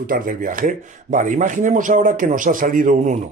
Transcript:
Disfrutar del viaje. Vale, imaginemos ahora que nos ha salido un 1.